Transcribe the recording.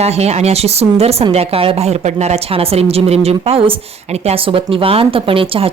आहे आणि अशी सुंदर संध्याकाळ, बाहेर पडणारा छान असा रिमझिम रिमझिम पाऊस आणि त्यासोबत निवांतपणे चहा.